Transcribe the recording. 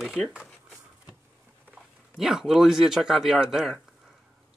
Here. Yeah, a little easy to check out the art there.